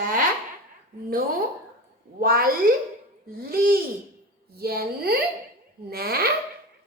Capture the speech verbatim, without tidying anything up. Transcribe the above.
நு வல் லி என் ந.